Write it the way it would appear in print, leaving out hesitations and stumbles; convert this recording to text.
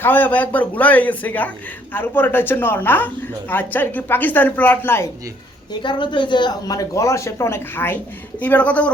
খাওয়াই ভাই একবার গুলা হয়ে গেছে গা। আর উপরেটা হচ্ছে নর না? আচ্ছা, এটা কি পাকিস্তানি প্লট নাই? জি। এই কারণে তো এই যে মানে গলার শেপটা অনেক হাই। এইবার কত?